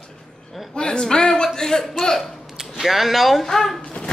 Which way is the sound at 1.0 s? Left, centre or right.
Left.